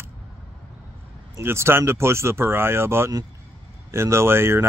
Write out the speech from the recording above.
It's time to push the pariah button in the way you're